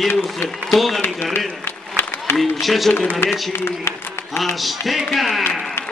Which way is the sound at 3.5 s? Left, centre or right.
Left.